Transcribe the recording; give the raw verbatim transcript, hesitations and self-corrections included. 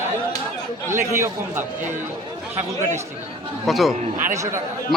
লেখেও কম দাম এই ঠাকুরগাঁ ডিস্ট্রিক্টে। কত? আড়াইশো টাকা।